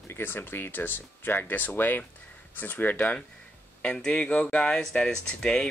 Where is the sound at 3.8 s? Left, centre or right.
Centre.